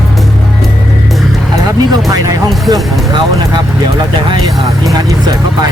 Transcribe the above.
เอาละครับนี่ก็ภายในห้องเครื่องของเขานะครับ เดี๋ยวเราจะให้ทีมงาน insert เข้าไป